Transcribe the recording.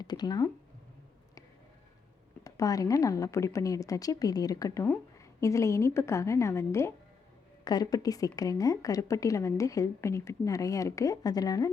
எடுத்துக்கலாம். பாருங்கள், நல்லா பொடி பண்ணி எடுத்தாச்சு. இப்போ இது இருக்கட்டும். இதில் இனிப்புக்காக நான் வந்து கருப்பட்டி சேர்க்குறேங்க. கருப்பட்டியில் வந்து ஹெல்த் பெனிஃபிட் நிறையா இருக்குது. அதனால்.